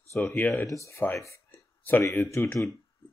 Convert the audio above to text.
So here it is 5. Sorry, 2 2.